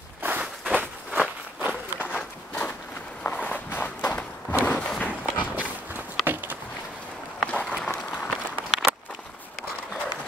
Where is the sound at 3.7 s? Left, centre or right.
Left.